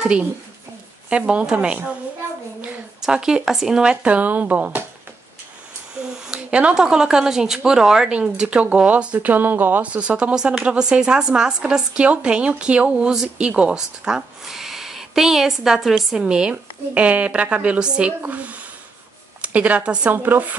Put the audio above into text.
Nutri. É bom também. Só que, assim, não é tão bom. Eu não tô colocando, gente, por ordem de que eu gosto, que eu não gosto. Só tô mostrando pra vocês as máscaras que eu tenho, que eu uso e gosto, tá? Tem esse da Tresemmé, é pra cabelo seco. Hidratação profunda.